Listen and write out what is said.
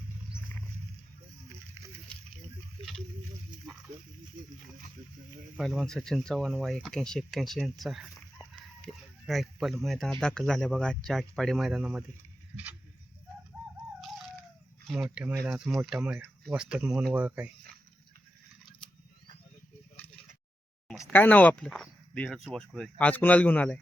पहलवान सचिन चव्हाण वाय 8181 यांचा रायफल मैदानात दाखल झाल्या बघा आजच्या आटपाडी मैदानामध्ये. मोठ्या मैदानात मोठ्या वस्तात म्हणून ओळख आहे. काय नाव आपलं? धीरज सुभाष खोळे. आज कुणाला घेऊन आलाय?